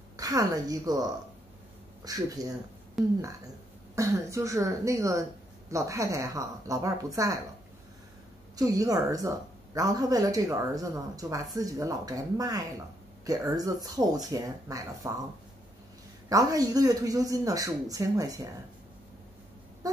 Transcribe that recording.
看了一个视频，难，就是那个老太太哈，老伴儿不在了，就一个儿子，然后他为了这个儿子呢，就把自己的老宅卖了，给儿子凑钱买了房，然后他一个月退休金呢是5000块钱。那。